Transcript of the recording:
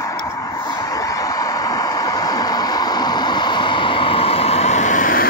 (no speech)